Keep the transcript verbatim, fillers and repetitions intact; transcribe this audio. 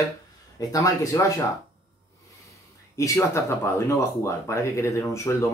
¿Está mal que se vaya? Y si va a estar tapado y no va a jugar, ¿para qué querés tener un sueldo?